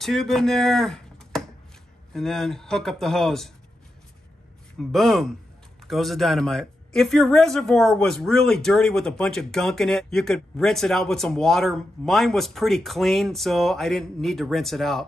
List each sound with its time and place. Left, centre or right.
0.0 s speech: centre
4.7 s speech: centre